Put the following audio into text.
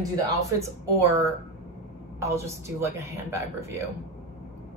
Do the outfits, or I'll just do like a handbag review.